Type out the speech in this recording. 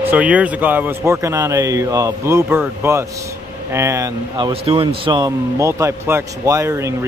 So years ago I was working on a Bluebird bus and I was doing some multiplex wiring.